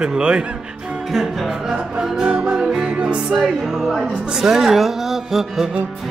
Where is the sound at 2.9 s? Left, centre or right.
Right.